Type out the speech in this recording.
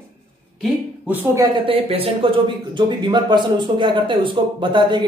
कि उसको क्या कहते हैं, पेशेंट को जो भी बीमार पर्सन है उसको क्या करते हैं, उसको बताते हैं कि।